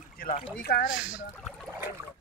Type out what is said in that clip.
चिला।